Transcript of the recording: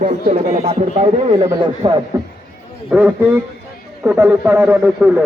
বল চলে গেল মাঠের বাইরে, এলোমেলো শট, গোলকিক কোটালীপাড়ার অনুকূলে।